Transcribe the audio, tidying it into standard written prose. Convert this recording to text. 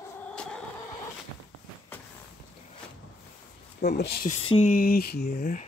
Not much to see here.